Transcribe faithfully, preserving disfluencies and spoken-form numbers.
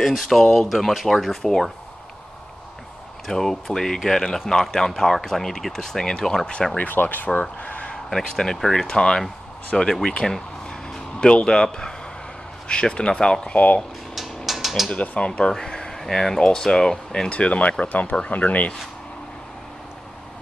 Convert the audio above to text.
Installed the much larger four to hopefully get enough knockdown power, because I need to get this thing into one hundred percent reflux for an extended period of time so that we can build up, shift enough alcohol into the thumper and also into the micro thumper underneath.